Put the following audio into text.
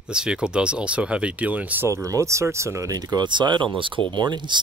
This vehicle does also have a dealer-installed remote start, so no need to go outside on those cold mornings.